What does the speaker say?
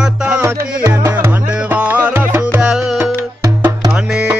කතා කියන හඬවා රසුදැල්. අනේ.